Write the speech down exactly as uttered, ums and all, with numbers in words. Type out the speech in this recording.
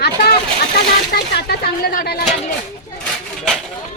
आता आता झाडतायत, आता चांगलं झाडायला लागले.